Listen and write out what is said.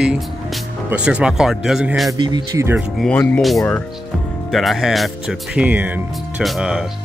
But since my car doesn't have VVT, there's one more that I have to pin to